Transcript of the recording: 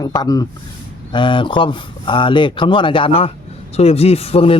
งปันความเลขคำนวณอาจารย์เนาะ สู่เอฟซีฟังเ